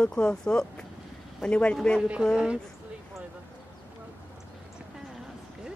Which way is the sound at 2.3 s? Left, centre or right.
Centre.